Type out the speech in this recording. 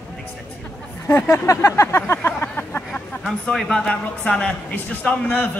Big step to your left. I'm sorry about that, Roxanna. It's just I'm nervous.